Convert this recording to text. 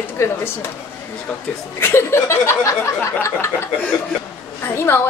言ってくれるの嬉しいな。短っけっすね。あ、今。